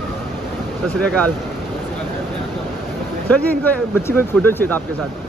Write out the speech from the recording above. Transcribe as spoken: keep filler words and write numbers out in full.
सत श्री अकाल सर जी. इनको बच्ची को एक फोटो चाहिए था आपके साथ.